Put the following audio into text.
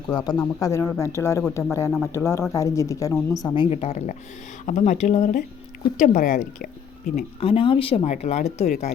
അപ്പം നമുക്കതിനോട് മറ്റുള്ളവരെ കുറ്റം പറയാനോ മറ്റുള്ളവരുടെ കാര്യം ചിന്തിക്കാനോ ഒന്നും സമയം കിട്ടാറില്ല. അപ്പം മറ്റുള്ളവരുടെ കുറ്റം പറയാതിരിക്കുക. പിന്നെ അനാവശ്യമായിട്ടുള്ള അടുത്തൊരു കാര്യം.